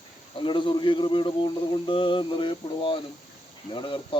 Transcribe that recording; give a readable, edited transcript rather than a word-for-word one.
അങ്ങയുടെ സ്വർഗീയ കൃപയുടെ പൂർണ്ണത കൊണ്ട് നിറയപ്പെടുവാനും ഞങ്ങളുടെ കർത്താവ്.